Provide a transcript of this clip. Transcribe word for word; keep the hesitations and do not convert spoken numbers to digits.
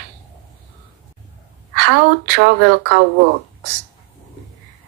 How Traveloka works.